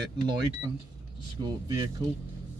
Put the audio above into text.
Lloyd underscore vehicle.